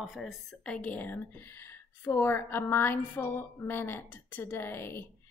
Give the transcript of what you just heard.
Office again for a mindful minute today.